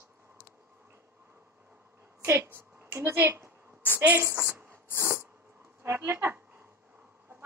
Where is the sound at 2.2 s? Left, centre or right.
Right.